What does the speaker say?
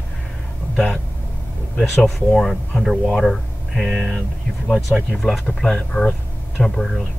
That they're so foreign underwater, and it's like you've left the planet Earth temporarily.